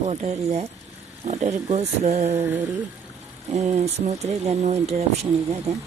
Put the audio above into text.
Water is there. Water goes very smoothly, then no interruption is there. Then.